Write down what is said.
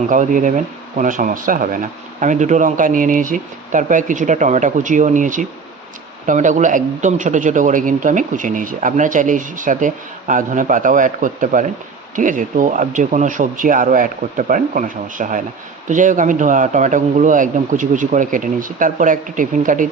লঙ্কাও দিয়ে দেবেন, কোনো সমস্যা হবে না। আমি দুটো লঙ্কা নিয়ে নিয়েছি। তারপরে কিছুটা টমেটো কুচিও নিয়েছি। টমেটোগুলো একদম ছোটো ছোটো করে কিন্তু আমি কুচিয়ে নিয়েছি। আপনারা চাইলে এর সাথে ধনে পাতাও অ্যাড করতে পারেন, ঠিক আছে? তো যে কোনো সবজি আরও অ্যাড করতে পারেন, কোনো সমস্যা হয় না। তো যাই হোক, আমি টমেটোগুলো একদম কুচি কুচি করে কেটে নিয়েছি। তারপরে একটা টিফিন কাঠিতে।